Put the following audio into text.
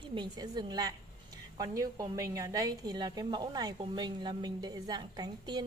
Thì mình sẽ dừng lại. Còn như của mình ở đây thì là cái mẫu này của mình là mình để dạng cánh tiên.